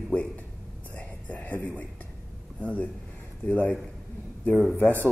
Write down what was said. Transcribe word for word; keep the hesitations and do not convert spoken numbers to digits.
Weight. It's a, a heavy weight. You know, they, they're like, they're vessels.